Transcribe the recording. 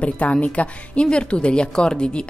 Britannica in virtù degli accordi di